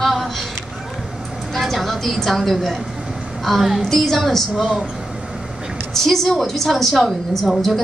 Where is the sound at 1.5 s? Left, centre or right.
Centre.